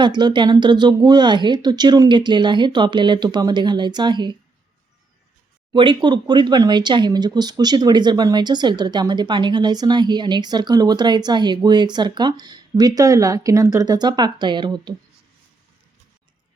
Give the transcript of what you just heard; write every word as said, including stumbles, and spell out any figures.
घातलं. त्यानंतर जो गूळ आहे तो चिरून घेतलेला आहे, तो आपल्याला तुपामध्ये घालायचा आहे. वडी कुरकुरीत बनवायची आहे, म्हणजे खुसखुशीत वडी जर बनवायची असेल तर त्यामध्ये पाणी घालायचं नाही आणि एकसारखं हलवत राहायचं आहे. गूळ एकसारखा वितळला की नंतर त्याचा पाक तयार होतो.